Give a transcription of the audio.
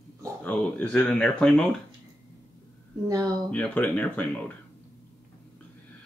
Oh, is it in airplane mode? No. Yeah, put it in airplane mode.